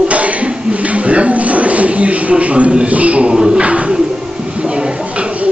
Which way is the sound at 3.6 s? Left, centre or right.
Right.